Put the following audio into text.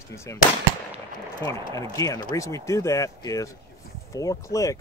16, 17, 18, 19, 20. And again, the reason we do that is 4 clicks.